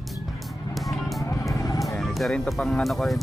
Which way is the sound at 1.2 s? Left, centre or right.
Left.